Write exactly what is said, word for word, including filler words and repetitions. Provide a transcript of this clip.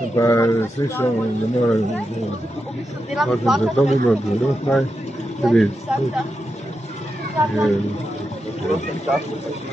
Sem pa slišal, da mora, hočem, zato bi bilo zelo fajn, če bi tudi je.